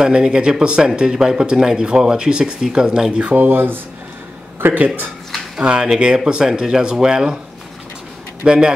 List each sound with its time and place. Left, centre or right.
0.0 s speech: centre
3.3 s speech: right
5.6 s speech: centre
8.5 s speech: centre